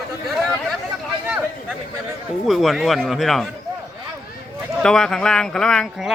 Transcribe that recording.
โอ้ยอ้วนอ้วนพี่น้อง แต่ว่าข้างล่าง